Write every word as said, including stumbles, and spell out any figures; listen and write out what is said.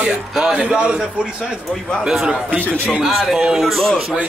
Two dollars and forty cents, bro. You wild. Biz with a beat controlling this whole situation.